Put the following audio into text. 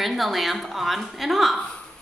Turn the lamp on and off.